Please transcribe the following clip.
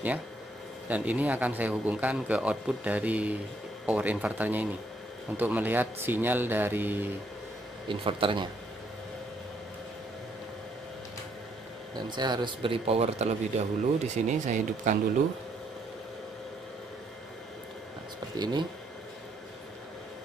Ya. Dan ini akan saya hubungkan ke output dari power inverternya ini untuk melihat sinyal dari inverternya. Dan saya harus beri power terlebih dahulu di sini, saya hidupkan dulu. Nah, seperti ini.